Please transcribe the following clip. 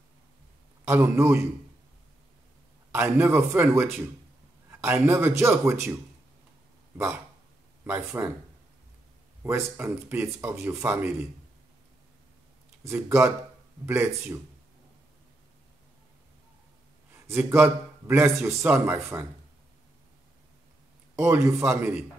I don't know you. I never fun with you. I never joke with you. But, my friend, rest in peace of your family. The God bless you. The God bless your son, my friend. All your family.